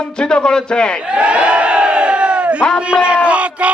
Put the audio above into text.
বঞ্চিত করেছে। আমরা।